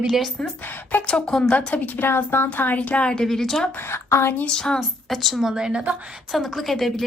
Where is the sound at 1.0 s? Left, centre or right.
Centre.